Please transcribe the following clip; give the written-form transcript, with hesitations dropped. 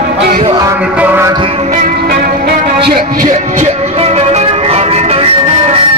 Yeah, yeah, yeah.